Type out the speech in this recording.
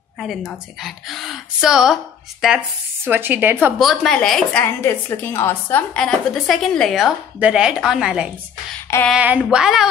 I did not say that. So that's what she did for both my legs, and it's looking awesome. And I put the second layer, the red, on my legs. And while I